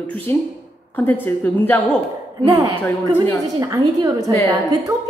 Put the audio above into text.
주신 컨텐츠 그 문장으로 네, 저희 오늘 그분이 주신 아이디어로 저희가 네. 그 토픽.